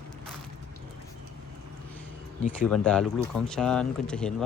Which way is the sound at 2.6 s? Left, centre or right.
Centre.